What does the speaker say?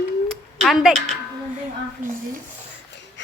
Ande. Maganda yung aking.